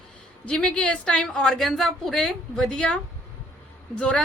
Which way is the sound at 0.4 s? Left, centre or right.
Centre.